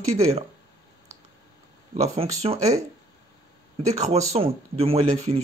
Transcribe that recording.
كي دايرة؟ La fonction est décroissante de moins l'infini.